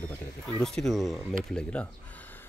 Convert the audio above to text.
Body가 되고 roasted maple neck이라.